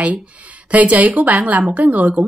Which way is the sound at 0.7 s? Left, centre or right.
Right.